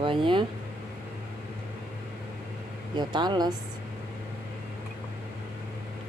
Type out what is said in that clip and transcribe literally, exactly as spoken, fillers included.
Jawanya ya tales.